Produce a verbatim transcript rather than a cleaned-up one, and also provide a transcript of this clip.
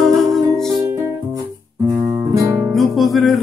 No podré.